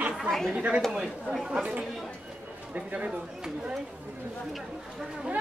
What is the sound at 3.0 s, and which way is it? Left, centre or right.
Speech, centre.